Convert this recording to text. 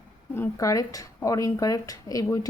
Correct or incorrect এই বইটি।